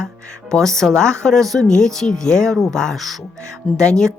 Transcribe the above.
Послах разумети веру вашу, да не.